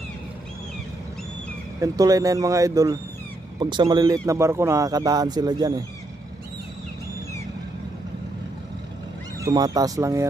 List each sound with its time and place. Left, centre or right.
1.8 s speech: centre
9.4 s speech: centre